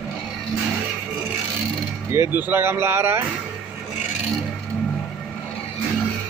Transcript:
ये दूसरा गमला आ रहा है।